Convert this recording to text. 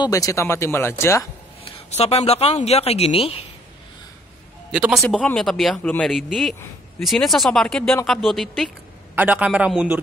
Bensin tambah timbal aja. Stop yang belakang dia kayak gini. Itu masih bohlam ya tapi ya, belum LED. Di sini sensor parkir dia lengkap 2 titik, ada kamera mundur.